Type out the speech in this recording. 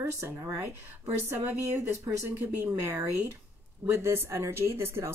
Person, all right? For some of you, this person could be married with this energy. This could also